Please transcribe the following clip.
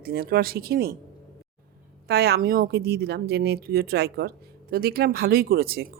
দিনে তো আর শিখিনি, তাই আমিও ওকে দিয়ে দিলাম যে নে তুইও ট্রাই কর। তো দেখলাম ভালোই করেছে।